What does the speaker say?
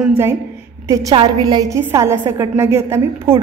जाईन. ते 4 विलायची सालासकट न घेता मी फोडून.